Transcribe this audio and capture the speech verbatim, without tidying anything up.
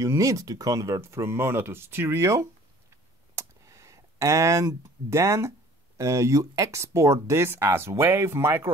You need to convert from mono to stereo, and then uh, you export this as wave, micro.